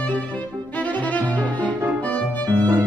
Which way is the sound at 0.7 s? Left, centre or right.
Left.